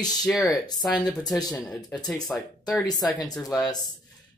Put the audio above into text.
Share it, sign the petition. It takes like 30 seconds or less.